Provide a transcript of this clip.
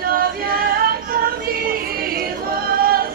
Bien.